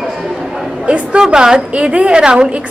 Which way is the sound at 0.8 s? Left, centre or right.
Right.